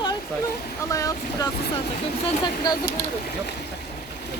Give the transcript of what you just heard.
Al hayatım, biraz da sen tak. Yok, sen tak, biraz da böyle bak. Yok.